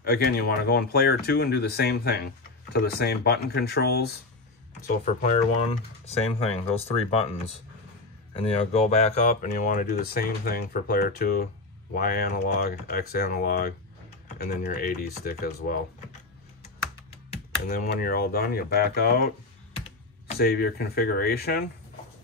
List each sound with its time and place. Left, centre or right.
0.0 s speech: left
5.0 s speech: left
17.3 s speech: left
20.3 s speech: left